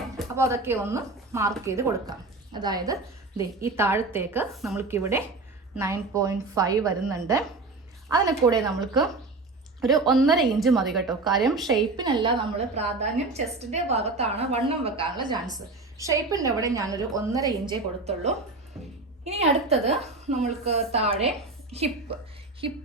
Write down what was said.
അപ്പോൾ അതൊക്കെ ഒന്ന് മാർക്ക് ചെയ്ത് കൊടുക്കാം. അതായത് ഈ താഴത്തേക്ക് നമ്മൾക്കിവിടെ 9.5 വരുന്നുണ്ട്. അതിനെ കൂടെ നമ്മൾക്ക് ഒരു 1.5 ഇഞ്ച് മതി കേട്ടോ. കാര്യം ഷേപ്പിനല്ല നമ്മൾ പ്രാധാന്യം, ചെസ്റ്റിന്റെ ഭാഗത്താണ് വണ്ണം വെക്കാനുള്ള ചാൻസ്. ഷേപ്പിന്റെ അവിടെ ഞാനൊരു 1.5 ഇഞ്ചേ കൊടുത്തുള്ളൂ. ഇനി അടുത്തത് നമ്മൾക്ക് താഴെ ഹിപ്പ്.